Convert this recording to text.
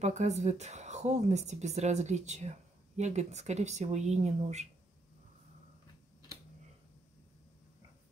Показывает холодность и безразличие. Я, говорит, скорее всего, ей не нужен.